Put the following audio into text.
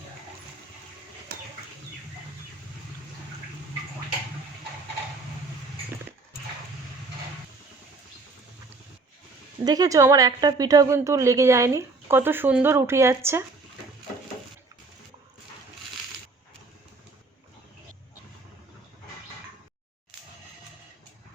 দেখেছো আমার একটা পিঠাও কিন্তু লেগে যায়নি, কত সুন্দর উঠে যাচ্ছে।